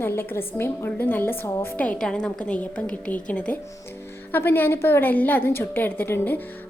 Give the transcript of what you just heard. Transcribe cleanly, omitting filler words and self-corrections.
നല്ല ക്രിസ്പിയും ഉള്ളു നല്ല സോഫ്റ്റായിട്ടാണ് നമുക്ക് നെയ്യപ്പം കിട്ടിയിരിക്കുന്നത്. അപ്പോൾ ഞാനിപ്പോൾ ഇവിടെ എല്ലാതും ചുട്ടെടുത്തിട്ടുണ്ട്.